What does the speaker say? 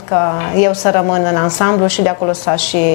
Ca eu să rămân în ansamblu și de acolo s-a și